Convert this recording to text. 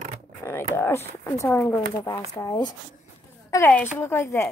Oh my gosh. I'm sorry I'm going so fast, guys. Okay, it should look like this.